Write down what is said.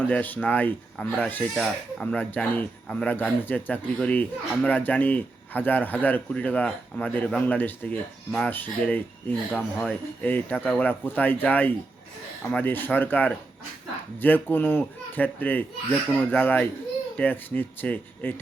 দেশ নাই, আমরা সেটা আমরা জানি। আমরা গার্মেন্টসের চাকরি করি, আমরা জানি হাজার হাজার কোটি টাকা আমাদের বাংলাদেশ থেকে মাস গেলে ইনকাম হয়। এই টাকাগুলা কোথায় যায়? আমাদের সরকার যে কোনো ক্ষেত্রে যে কোনো জায়গায় ট্যাক্স নিচ্ছে। এই।